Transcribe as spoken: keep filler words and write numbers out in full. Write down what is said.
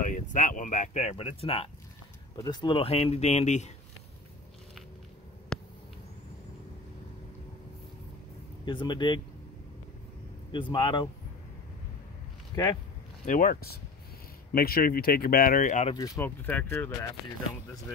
You it's that one back there, but it's not. But this little handy dandy Gizmadig, Gizmodo. Okay, it works. Make sure if you take your battery out of your smoke detector that after you're done with this video,